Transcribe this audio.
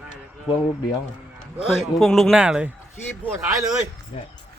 พ่วงลูกเดียว พ่วงลูกหน้าเลย คีบหัวท้ายเลย เนี่ย